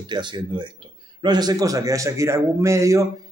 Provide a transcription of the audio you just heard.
Usted haciendo esto. No vaya a ser cosa que haya que ir a algún medio.